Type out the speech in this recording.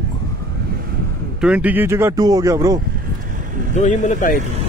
20 की जगह 2 हो गया ब्रो। दो ही मुल्क आए थे।